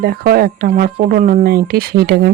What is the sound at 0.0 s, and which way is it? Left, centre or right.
Speech, right.